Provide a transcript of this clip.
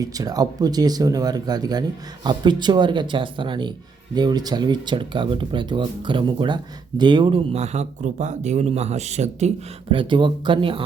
ఇచ్చాడు. అప్పు చేసేవారు కాదు కానీ అప్పిచ్చేవారుగా చేస్తానని దేవుడు చదివిచ్చాడు. కాబట్టి ప్రతి ఒక్కరము కూడా దేవుడు మహాకృప, దేవుని మహాశక్తి ప్రతి ఒక్కరిని.